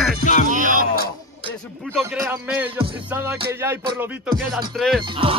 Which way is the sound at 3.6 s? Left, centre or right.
Centre.